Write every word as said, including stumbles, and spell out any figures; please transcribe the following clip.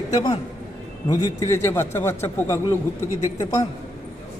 দেখতে পান? নদীর তীরে যে বাচ্চা বাচ্চা পোকাগুলো ঘুরতে কি দেখতে পান?